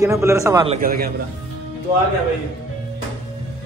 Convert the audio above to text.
ना ब्लर सा मारने लग गया था कैमरा। तो आ गया भाई।